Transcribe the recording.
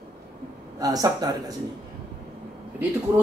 Sapta dekat sini. Jadi itu.